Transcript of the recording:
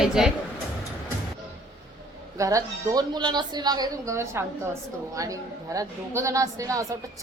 पाहिजे. घरात दोन मुलं नसली ना, एकदम घर शांत असतो आणि घरात दोघं जण असले ना, असं वाटतं.